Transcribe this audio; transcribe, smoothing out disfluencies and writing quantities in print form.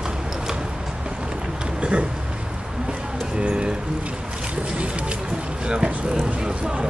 אלה המכשירים של.